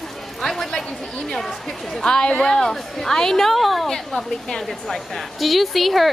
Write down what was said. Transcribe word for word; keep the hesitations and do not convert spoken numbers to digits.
I would like you to email those pictures. It's I will. Fabulous pictures. I know. Get lovely candids like that. Did you see her?